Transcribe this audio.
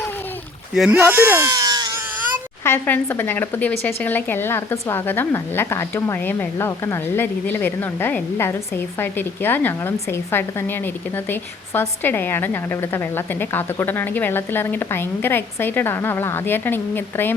എന്നാത്തിനാ? Hi friends, അപ്പം ഞങ്ങളുടെ പുതിയ വിശേഷങ്ങളിലേക്ക് എല്ലാവർക്കും സ്വാഗതം. നല്ല കാറ്റും മഴയും വെള്ളമൊക്കെ നല്ല രീതിയിൽ വരുന്നുണ്ട്. എല്ലാവരും സേഫായിട്ടിരിക്കുക. ഞങ്ങളും സേഫായിട്ട് തന്നെയാണ് ഇരിക്കുന്നത്. ഫസ്റ്റ് ഡേ ആണ് ഞങ്ങളുടെ ഇവിടുത്തെ വെള്ളത്തിന്റെ. കാത്തുക്കൂട്ടനാണെങ്കിൽ വെള്ളത്തിലിറങ്ങിയിട്ട് ഭയങ്കര എക്സൈറ്റഡ് ആണ്. അവൾ ആദ്യമായിട്ടാണ് ഇങ്ങനെ ഇത്രയും.